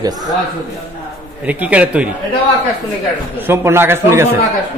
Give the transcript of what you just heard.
এটা কি কাঠের তৈরি? এটাও আকাশমণি কাঠের তৈরি। সম্পূর্ণ আকাশমণি গাছের।